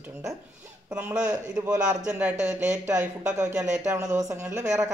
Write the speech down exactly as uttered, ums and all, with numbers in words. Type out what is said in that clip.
അപ്പോൾ നമ്മൾ ഇതുപോലെ അർജൻറ്റായിട്ട് ലേറ്റായി ഫുഡൊക്കെ വയ്ക്കാൻ ലേറ്റാവുന്ന ദിവസങ്ങളിൽ വേറെ.